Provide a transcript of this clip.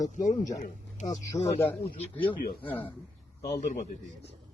Köklü olunca az şöyle ucu çıkıyor. Çıkıyor. He. Daldırma dediğimiz.